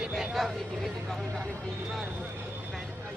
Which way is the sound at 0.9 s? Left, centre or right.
Centre.